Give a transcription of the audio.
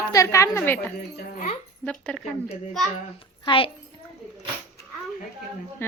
दप्तर काढ ना बेटा, दप्तर काढ ना. हाय.